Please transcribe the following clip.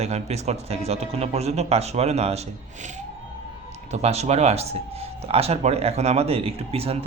আমি প্রেস করতে থাকি যতক্ষণ না পর্যন্ত 512 না আসে। তো 512 আসছে। তো আসার পরে এখন আমাদের একটু পিছন।